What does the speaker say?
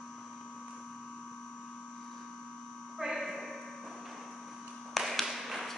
Break.